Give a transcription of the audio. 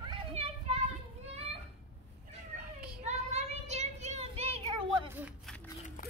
Let me give you a bigger one.